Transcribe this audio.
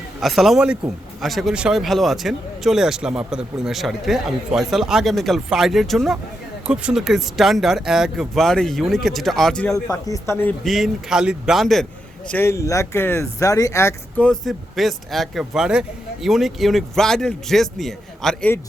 আসসালামু আলাইকুম, আশা করি সবাই ভালো আছেন। চলে আসলাম আপনাদের পূর্ণিমার শাড়িতে। আমি ফয়সাল। আগামীকাল ফ্রাইডের জন্য খুব সুন্দর করে স্ট্যান্ডার্ড একবারে ইউনিক, যেটা অরিজিনাল পাকিস্তানি বিন খালিদ ব্র্যান্ডের সেই luxury exclusive best একেবারে unique unique bridal dress নিয়ে। আর এই